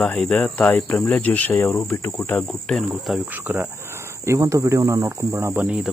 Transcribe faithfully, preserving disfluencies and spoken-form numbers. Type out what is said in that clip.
ಇದೆ. ತಾಯಿ ಪ್ರಮೀಳಾ ಜಯಶ್ರೀ ಅವರು ಬಿಟ್ಟುಕೊಟ್ಟ ಗುಟ್ಟೇನು ಗೊತ್ತಾ ವೀಕ್ಷಕರ? ಈ ಒಂದು ವಿಡಿಯೋನ ನೋಡ್ಕೊಂಬರೋಣ ಬನ್ನಿ.